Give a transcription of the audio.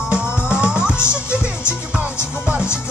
Shake your head, shake your mind, shake your body, shake your